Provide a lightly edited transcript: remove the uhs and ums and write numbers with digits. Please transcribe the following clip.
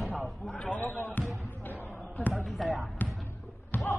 頭換咗嗰個出手姿勢啊！